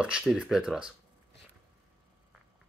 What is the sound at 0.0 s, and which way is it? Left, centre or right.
Speech, centre.